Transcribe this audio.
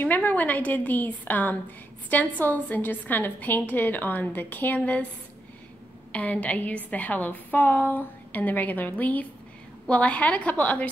Remember when I did these stencils and just kind of painted on the canvas, and I used the Hello Fall and the regular leaf? Well, I had a couple other